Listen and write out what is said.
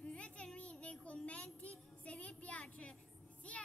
Scrivetemi nei commenti se vi piace sia.